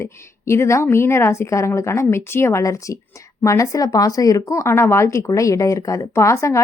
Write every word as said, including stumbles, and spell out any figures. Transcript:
இதுதான் மீன ராசிக்காரங்களுக்கான மெச்சிய வளர்ச்சி. மனசில் பாசம் இருக்கும், ஆனால் வாழ்க்கைக்குள்ளே இடம் இருக்காது. பாசம்.